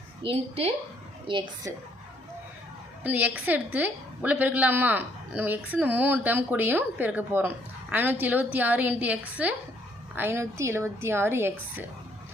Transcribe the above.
Into x. இந்த X எடுத்து உள்ளே பெருக்கலாமா? நம்ம எக்ஸ் இந்த மூணு டேர்ம் கூடயும் பெருக்க போகிறோம். 576 into x, 576 x.